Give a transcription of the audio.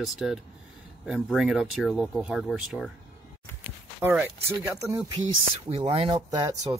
Just did, and bring it up to your local hardware store. All right, so we got the new piece. We line up that so